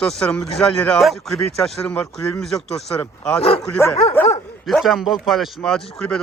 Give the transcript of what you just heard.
Dostlarım, bu güzel yere acil kulübe ihtiyaçlarım var. Kulübemiz yok dostlarım. Acil kulübe. Lütfen bol paylaşım. Acil kulübe.